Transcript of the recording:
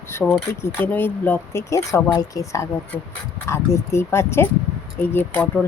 Sumati kitchen with blog থেকে সবাইকে স্বাগত। আর দেখতেই পাচ্ছেন এই যে পটল।